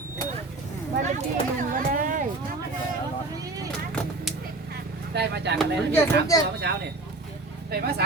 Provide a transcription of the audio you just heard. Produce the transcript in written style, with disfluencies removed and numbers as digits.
บ้านเลขที่มันก็ได้ ได้มาจากอะไรนะพี่สามตัวเมื่อเช้าเนี่ย ได้มา